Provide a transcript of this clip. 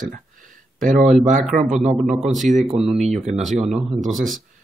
Pero el background pues no coincide con un niño que nació, ¿no? Entonces,